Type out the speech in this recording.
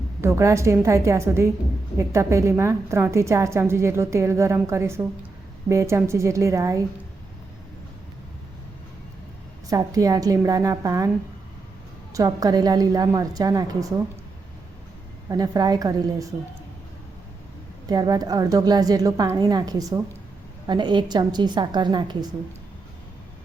Dhokla steam થાય ત્યાં સુધી એક તપેલીમાં 3થી 4 ચમચી જેટલું તેલ ગરમ કરીશું. 2 ચમચી જેટલી રાઈ, 7થી 8 લીમડાના પાન, ચોપ કરેલા લીલા મરચાં નાખીશું અને ફ્રાય કરી લઈશું. ત્યારબાદ અડધો ગ્લાસ જેટલું પાણી નાખીશું અને 1 ચમચી સાકર નાખીશું.